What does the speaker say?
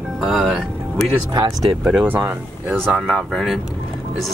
We just passed it, but it was on Mount Vernon. This is